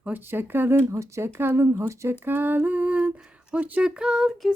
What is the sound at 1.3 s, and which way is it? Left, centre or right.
Speech, right.